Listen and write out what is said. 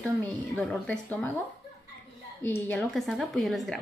Mi dolor de estómago y ya lo que salga, pues yo les grabo.